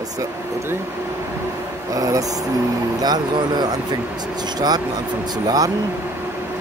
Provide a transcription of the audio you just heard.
Dass die Ladesäule anfängt zu starten, anfängt zu laden.